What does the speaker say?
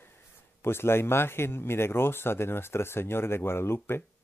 Pues la imagen milagrosa de Nuestra Señora de Guadalupe.